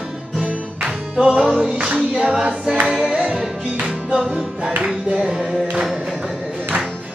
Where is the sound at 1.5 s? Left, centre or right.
Right.